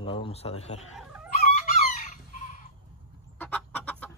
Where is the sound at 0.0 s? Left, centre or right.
Centre.